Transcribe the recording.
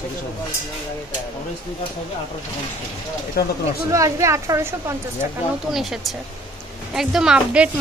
এগুলো আসবে 1850 টাকা, নতুন এসেছে, একদম আপডেট।